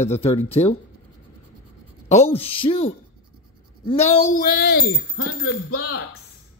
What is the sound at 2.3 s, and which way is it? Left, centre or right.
Speech, centre.